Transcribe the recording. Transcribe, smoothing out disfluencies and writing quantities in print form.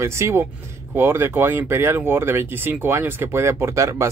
Ofensivo, jugador del Cobán Imperial, un jugador de 25 años que puede aportar bastante.